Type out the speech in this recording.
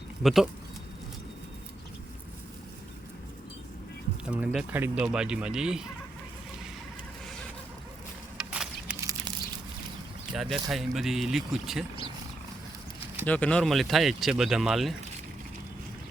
બતો તમને દેખાડી દઉં બાજુમાં જઈ. જ્યાં દેખાય એ બધી લીકું જ છે. જો કે નોર્મલી થાય જ છે બધા માલને.